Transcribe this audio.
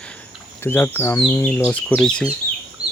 তো যাক, আমি লস করেছি।